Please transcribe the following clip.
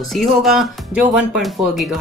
SoC होगा जो 1.4 GHz।